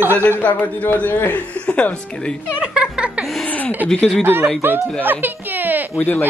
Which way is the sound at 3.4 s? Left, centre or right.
Left.